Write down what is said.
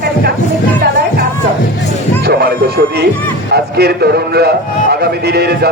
প্রাথমিক বিদ্যালয়, কাকচর। সম্মানিত সুধী, আজকের তরুণরা আগামী দিনের।